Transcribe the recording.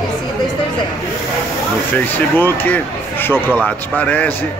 Cida Esterzé. No Facebook, Chocolates Baresi.